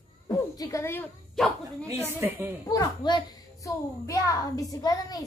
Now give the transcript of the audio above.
Chica, yo tenía que venir pura jugar. Subía bicicleta ni.